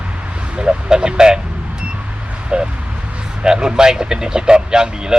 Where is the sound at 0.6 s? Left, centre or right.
Right.